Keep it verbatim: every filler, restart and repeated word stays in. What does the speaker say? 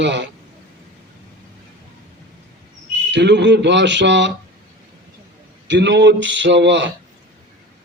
తెలుగు భాష దినోత్సవ.